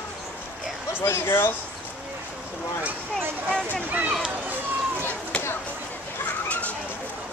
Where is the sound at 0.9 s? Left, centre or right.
Left.